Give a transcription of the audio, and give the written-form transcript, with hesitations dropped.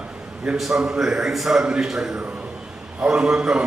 8 ಸಲ, 5 ಸಲ ಮಿನಿಸ್ಟರ್ ಆಗಿದ್ದಾರೆ ಅವರು. ಅವ್ರಿಗೋಸ್ಕರ.